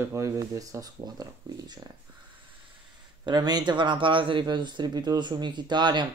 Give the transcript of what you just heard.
E poi vede questa squadra qui, cioè. Veramente fa una parata, ripeto, strepitosa su Mkhitaryan.